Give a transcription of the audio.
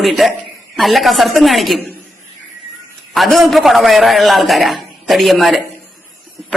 കൂടിയിട്ട് നല്ല കസർത്തും കാണിക്കും. അതും ഇപ്പൊ കൊടവയറുള്ള ആൾക്കാരാ, തടിയന്മാര്.